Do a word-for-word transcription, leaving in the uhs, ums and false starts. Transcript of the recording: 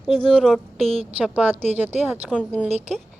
ಇದು ರೊಟ್ಟಿ ಚಪಾತಿ ಜೊತೆ ಹಚ್ಕೊಂಡು ತಿನ್ನಲಿಕ್ಕೆ.